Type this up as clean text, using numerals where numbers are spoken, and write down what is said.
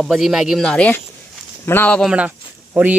बाबा जी Maggi बना रहे हैं, बना बाबा बना। और ये।